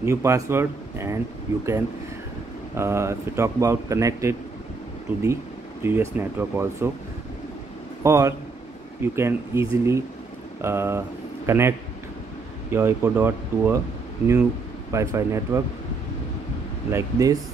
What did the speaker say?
New password, and you can if you talk about connect it to the previous network also, or you can easily connect your Echo Dot to a new Wi-Fi network like this.